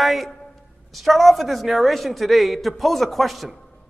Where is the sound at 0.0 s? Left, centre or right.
Centre.